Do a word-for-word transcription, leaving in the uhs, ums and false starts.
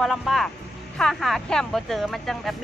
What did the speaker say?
ลำบาก ถ้าหาแคมบ่เจอมันจังแบบ